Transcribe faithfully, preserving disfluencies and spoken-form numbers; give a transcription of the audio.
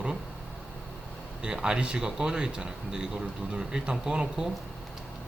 얘 알이씨가 꺼져 있잖아요. 근데 이거를 눈을 일단 꺼놓고.